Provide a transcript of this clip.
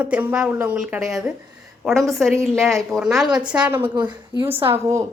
தெம்பாக உள்ளவங்களுக்கு கிடையாது. உடம்பு சரியில்லை, இப்போ ஒரு நாள் வச்சா நமக்கு யூஸ் ஆகும்.